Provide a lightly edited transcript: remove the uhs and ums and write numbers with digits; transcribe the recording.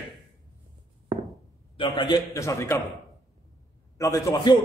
De la calle de San Ricardo. La detonación.